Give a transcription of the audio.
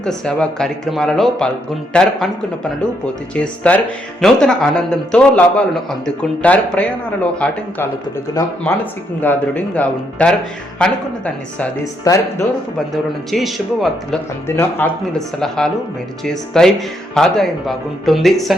సేవా కార్యక్రమాలలో పాల్గొంటారు. అనుకున్న పనులు పూర్తి చేస్తారు. నూతన ఆనందంతో లాభాలను అందుకుంటారు. ప్రయాణాలలో ఆటంకాలు తొలగున మానసికంగా దృఢంగా ఉంటారు. అనుకున్న దాన్ని సాధిస్తారు. దూరపు బంధువుల నుంచి శుభవార్తలు అందిన ఆత్మీయుల సలహాలు మేలు చేస్తాయి. ఆదాయం బాగుంటుంది.